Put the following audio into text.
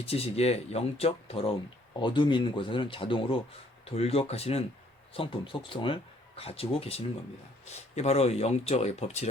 비치시기에 영적 더러움, 어둠이 있는 곳에서는 자동으로 돌격하시는 성품, 속성을 가지고 계시는 겁니다. 이게 바로 영적 법칙.